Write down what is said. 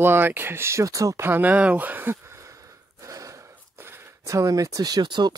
Like, shut up, I know. Telling me to shut up.